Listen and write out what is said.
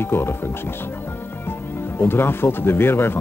Recorderfuncties. Ontrafelt de wirwar van.